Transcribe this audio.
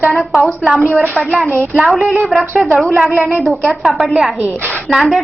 अचानक पाऊस लांबणीवर पडल्याने लावलेले वृक्ष जळू लागल्याने धोक्यात सापडले आहे. नांदेड.